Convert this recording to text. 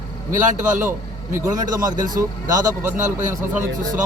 మీలాంటి వాళ్ళు మీ గుణమేంటిదో మాకు తెలుసు. దాదాపు 14-15 సంవత్సరాల నుంచి చూస్తున్నాం.